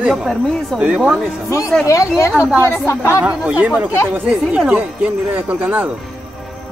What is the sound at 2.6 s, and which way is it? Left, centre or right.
Speech, left.